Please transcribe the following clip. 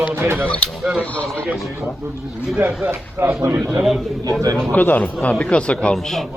Bu kadar mı? Ha, bir kasa kalmış.